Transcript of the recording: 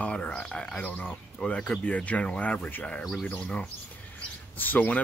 Hotter. I don't know. Or that could be a general average. I really don't know. So when